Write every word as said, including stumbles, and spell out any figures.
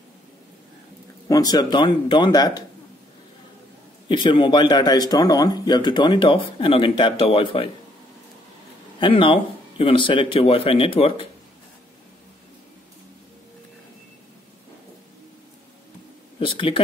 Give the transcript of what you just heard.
Once you have done, done that, if your mobile data is turned on, you have to turn it off and again tap the Wi-Fi. And now you're gonna select your Wi-Fi network. Just click